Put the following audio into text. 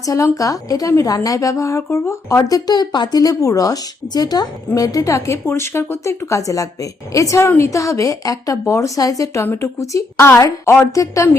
কাঁচা লঙ্কা, এটা আমি রান্নায় ব্যবহার করব। অর্ধেকটা পাতিলেবুর রস, যেটা মেটেটাকে পরিষ্কার করতে একটু কাজে লাগবে। এছাড়াও নিতে হবে একটা বড় সাইজের টমেটো কুচি আর অর্ধেকটা।